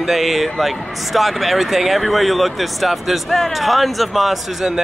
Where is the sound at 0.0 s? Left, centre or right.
Centre.